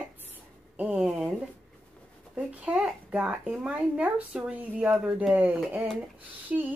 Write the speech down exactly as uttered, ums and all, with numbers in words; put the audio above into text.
And the cat got in my nursery the other day, and she